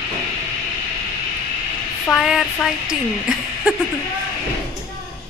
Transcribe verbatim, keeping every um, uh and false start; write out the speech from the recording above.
Fire fighting.